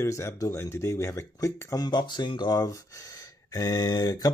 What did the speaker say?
Here is Abdul, and today we have a quick unboxing of a couple.